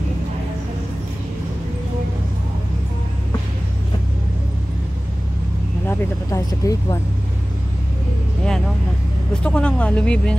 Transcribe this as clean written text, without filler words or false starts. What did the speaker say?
Malapit na po tayo sa gate 1. Ayan, oh. Gusto ko nang lumibre.